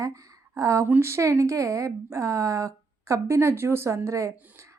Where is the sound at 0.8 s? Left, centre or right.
Right.